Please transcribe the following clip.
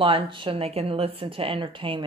Lunch and they can listen to entertainment.